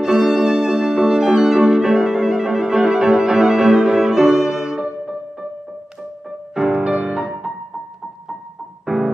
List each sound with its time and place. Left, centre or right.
0.0 s violin: centre
6.5 s music: centre
8.8 s music: centre